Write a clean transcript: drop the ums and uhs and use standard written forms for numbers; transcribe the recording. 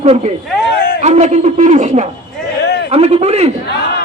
করবে। আমরা কিন্তু পুলিশ না, আমরা কি পুলিশ?